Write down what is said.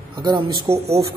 अगर हम इसको ऑफ